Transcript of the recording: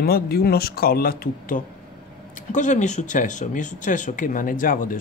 Di uno scolla tutto. Cosa mi è successo? Mi è successo che maneggiavo del